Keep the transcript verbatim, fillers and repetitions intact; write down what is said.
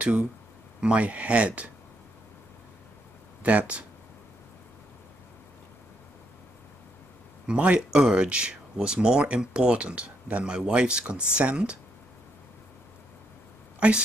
my head that my urge was more important than my wife's consent, I